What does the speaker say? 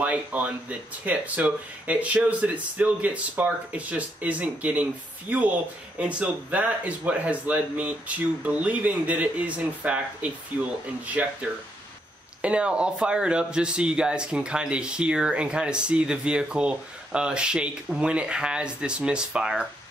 White on the tip. So it shows that it still gets spark, it just isn't getting fuel. And so that is what has led me to believing that it is in fact a fuel injector. And now I'll fire it up just so you guys can kind of hear and kind of see the vehicle shake when it has this misfire.